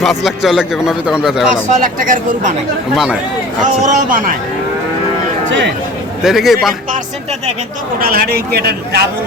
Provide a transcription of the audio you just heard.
5 লাখ 6 লাখ যখন হবে তখন বেচা 5-6 লাখ টাকার গরু বানায়। বানায়, আচ্ছা। ওরাও বানায়, বুঝছেন? তো এটা কি পার্সেন্টটা দেখেন তো, কোটাল হাটে কি একটা ডাবল।